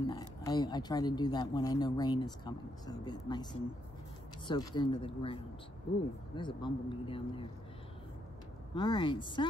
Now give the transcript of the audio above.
I try to do that when I know rain is coming, so get nice and soaked into the ground. Ooh, there's a bumblebee down there. All right, so.